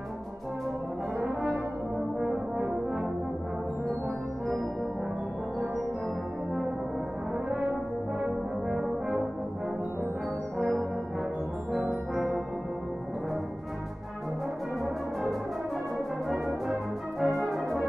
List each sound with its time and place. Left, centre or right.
1.2 s brass instrument: centre
8.2 s brass instrument: centre
10.6 s brass instrument: centre
16.3 s music: centre
17.2 s brass instrument: centre